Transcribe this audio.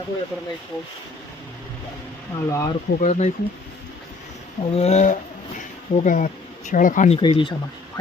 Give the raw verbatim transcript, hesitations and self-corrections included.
કરી નાખ્યો. હાલો, આ હરખું કરી નાખ્યું. હવે ઓકે, છેડખાની કરી છે આમાં.